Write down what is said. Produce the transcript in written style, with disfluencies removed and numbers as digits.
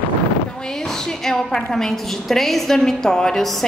Então este é o apartamento de 3 dormitórios,